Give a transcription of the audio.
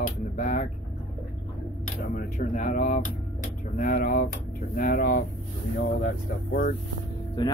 Off in the back. So I'm going to turn that off, turn that off, turn that off, so we know all that stuff works. So now